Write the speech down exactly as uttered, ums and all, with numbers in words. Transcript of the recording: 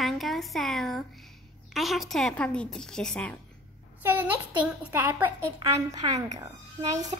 Pongo, so I have to probably ditch this out. So the next thing is that I put it on Pongo. Now you're